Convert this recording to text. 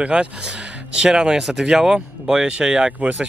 Słychać. Dzisiaj rano niestety wiało, boję się jak, bo jesteśmy